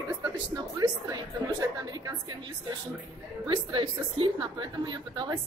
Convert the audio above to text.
Достаточно быстро, и к тому же это американский английский, очень быстро и все слитно, поэтому я пыталась.